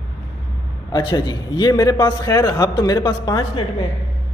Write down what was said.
अच्छा जी, ये मेरे पास खैर हब तो मेरे पास 5 नट में है।